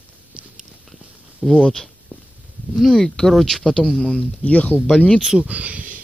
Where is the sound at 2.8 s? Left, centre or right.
Centre.